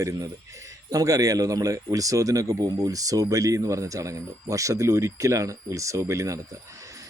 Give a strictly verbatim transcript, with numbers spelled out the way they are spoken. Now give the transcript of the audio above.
വരുന്നത്. നമുക്കറിയാലോ, നമ്മൾ ഉത്സവത്തിനൊക്കെ പോകുമ്പോൾ ഉത്സവബലി എന്ന് പറഞ്ഞ ചടങ്ങുണ്ട്. വർഷത്തിൽ ഒരിക്കലാണ് ഉത്സവബലി നടത്തുക.